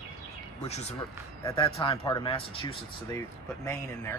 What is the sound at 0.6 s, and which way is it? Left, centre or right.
Speech, left.